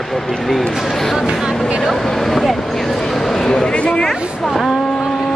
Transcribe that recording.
Avocado? Yes.